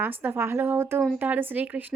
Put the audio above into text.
కాస్త ఫాలో అవుతూ ఉంటాడు శ్రీకృష్ణ.